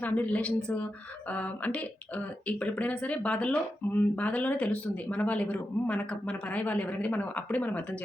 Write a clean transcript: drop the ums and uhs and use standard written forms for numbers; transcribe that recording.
Family relations అంటే ఎప్పుడైనా సరే బాధల్లోనే తెలుస్తుంది. మన వాళ్ళెవరు, మన పరాయి వాళ్ళెవరనేది మనం అప్పుడే మనం అర్థం.